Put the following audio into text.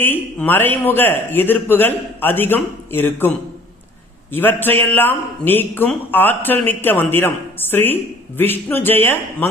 மறைமுக எதிர்ப்புகள் அதிகம் இருக்கும். இவற்றையெல்லாம் நீக்கும் ஆற்றல் மிக்க மந்திரம் ஸ்ரீ விஷ்ணு ஜெய.